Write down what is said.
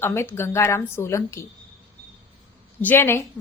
અમિત ગંગારામ સોલંકી, જેને.